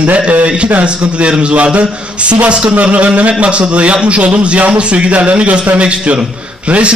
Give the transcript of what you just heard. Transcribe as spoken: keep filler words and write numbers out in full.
E, iki tane sıkıntılı yerimiz vardı. Su baskınlarını önlemek maksadıyla yapmış olduğumuz yağmur suyu giderlerini göstermek istiyorum. Resim